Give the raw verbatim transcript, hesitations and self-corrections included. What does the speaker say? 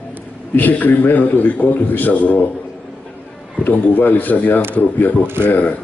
Είχε κρυμμένο το δικό του θησαυρό που τον κουβάλησαν οι άνθρωποι από πέρα.